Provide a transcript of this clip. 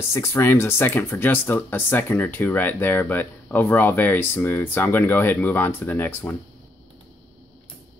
6 frames a second for just a second or two right there, but overall very smooth. So I'm going to go ahead and move on to the next one.